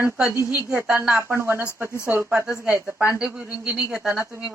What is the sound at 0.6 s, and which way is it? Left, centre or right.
Speech, right.